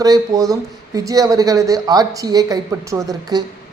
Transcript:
போதும் விஜய் அவர்களது ஆட்சியை கைப்பற்றுவதற்கு.